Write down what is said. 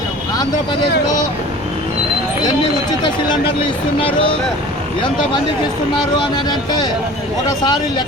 ఆంధ్రప్రదేశ్లో ఎన్ని ఉచిత సిలిండర్లు ఇస్తున్నారు, ఎంతమందికి ఇస్తున్నారు అని అంటే ఒకసారి.